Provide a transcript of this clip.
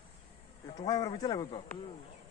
টোকাই এবার বুঝতে লাগবে তো।